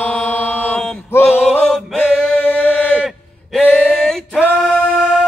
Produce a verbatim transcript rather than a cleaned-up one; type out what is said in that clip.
Of me eternal.